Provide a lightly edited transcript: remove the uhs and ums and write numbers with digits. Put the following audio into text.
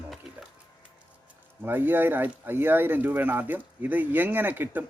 നോക്കിയില്ല. നമ്മൾ 5000 രൂപയാണ് ആദ്യം. ഇത് എങ്ങനെ കിട്ടും?